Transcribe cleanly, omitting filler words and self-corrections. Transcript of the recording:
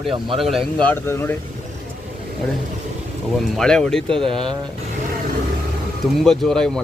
ನೋಡಿ, ಆ ಮರಗಳು ಹೆಂಗೆ ಆಡ್ತದೆ ನೋಡಿ. ನೋಡಿ, ಒಂದು ಮಳೆ ಹೊಡಿತದೆ, ತುಂಬ ಜೋರಾಗಿ ಮಳೆ.